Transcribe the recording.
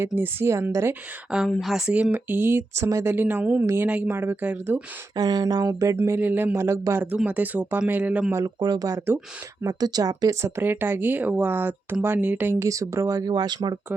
ಯತ್ನಿಸಿ. ಅಂದರೆ ಹಾಸಿಗೆ ಈ ಸಮಯದಲ್ಲಿ ನಾವು ಮೇನಾಗಿ ಮಾಡಬೇಕಾಗಿರೋದು, ನಾವು ಬೆಡ್ ಮೇಲೆಲ್ಲ ಮಲಗಬಾರ್ದು ಮತ್ತು ಸೋಫಾ ಮೇಲೆಲ್ಲ ಮಲ್ಕೊಳ್ಬಾರ್ದು ಮತ್ತು ಚಾಪೆ ಸಪ್ರೇಟಾಗಿ ತುಂಬ ನೀಟಾಗಿ ಶುಭ್ರವಾಗಿ ವಾಶ್.